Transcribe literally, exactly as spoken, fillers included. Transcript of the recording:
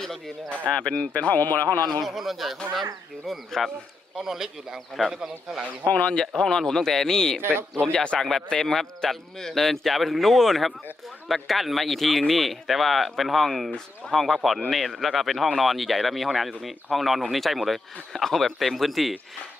ที่เรายืนนะครับ อ่าเป็นเป็นห้องผมหมดแล้วห้องนอนผม ห้องนอนใหญ่ห้องน้ำอยู่นู่น ครับ ห้องนอนเล็กอยู่หลัง ครับ แล้วก็ข้างหลังอีก ห้องนอนห้องนอนผมตั้งแต่นี่เป็นผมจะสั่งแบบเต็มครับ จัดเดินจ่าไปถึงนู่นครับ แล้วกั้นมาอีกทีหนึงนี่ แต่ว่าเป็นห้องห้องพักผ่อนนี่แล้วก็เป็นห้องนอนใหญ่ๆแล้วมีห้องน้ำอยู่ตรงนี้ ห้องนอนผมนี่ใช่หมดเลย เอาแบบเต็มพื้นที่